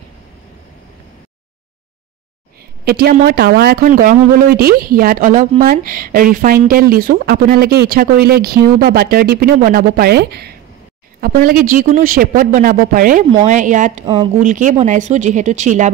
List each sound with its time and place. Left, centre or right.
2.8 s speech: right
14.0 s speech: centre
14.3 s speech: right